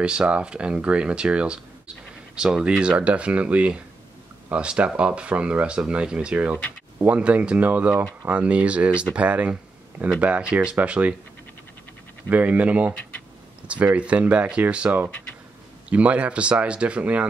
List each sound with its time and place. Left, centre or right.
0.0 s speech: centre
12.3 s speech: centre
13.9 s speech: centre